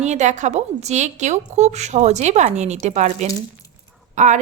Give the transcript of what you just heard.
দেখাবো, যে কেউ খুব সহজেই বানিয়ে নিতে পারবেন। আর